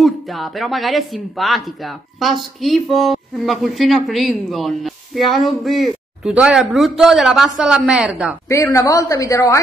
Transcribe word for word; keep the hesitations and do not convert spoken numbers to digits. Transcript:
Brutta, però magari è simpatica. Fa schifo. Ma cucina Klingon. Piano B. Tutorial brutto della pasta alla merda. Per una volta vi darò anche